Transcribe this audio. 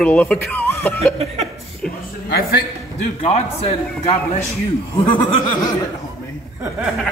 For the love of God. I think, dude, God said, God bless you. Shit, homie.